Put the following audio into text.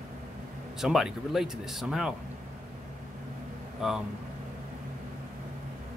Somebody could relate to this somehow.